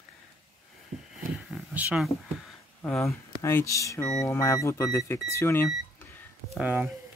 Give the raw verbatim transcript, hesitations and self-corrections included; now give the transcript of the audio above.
Așa. Aici au mai avut o defecțiune.